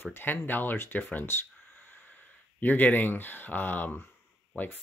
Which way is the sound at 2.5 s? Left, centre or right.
Left.